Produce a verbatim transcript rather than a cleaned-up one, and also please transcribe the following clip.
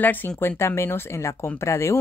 cincuenta menos en la compra de uno.